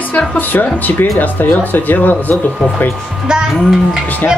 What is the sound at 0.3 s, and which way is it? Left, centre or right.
Speech, left.